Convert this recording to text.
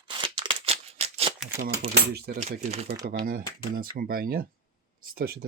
A co mam powiedzieć teraz, jak jest wypakowane, będąc w kombajnie? 107.